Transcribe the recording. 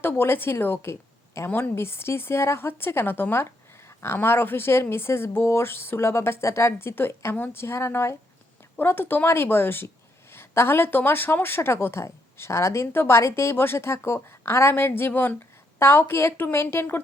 তো বলেছিল ওকে, এমন বিশ্রী চেহারা হচ্ছে কেন তোমার? আমার অফিসের মিসেস বোস, সুলভা চ্যাটার্জি তো এমন চেহারা নয়। ওরা তো তোমারই বয়সী। তাহলে তোমার সমস্যাটা কোথায়? সারাদিন তো বাড়িতেই বসে থাকো, আরামের জীবন, তাও কি একটু মেনটেন করতে।